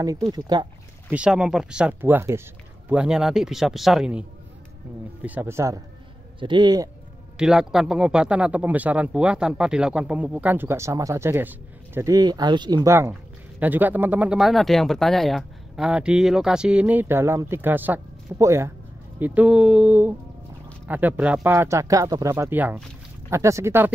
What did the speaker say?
Itu juga bisa memperbesar buah guys. Buahnya nanti bisa besar ini, bisa besar. Jadi dilakukan pengobatan atau pembesaran buah tanpa dilakukan pemupukan juga sama saja guys. Jadi harus imbang. Dan juga teman-teman kemarin ada yang bertanya ya, di lokasi ini dalam 3 sak pupuk ya, itu ada berapa cagak atau berapa tiang? Ada sekitar